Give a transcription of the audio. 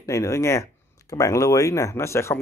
Này nữa nghe. Các bạn lưu ý nè, nó sẽ không.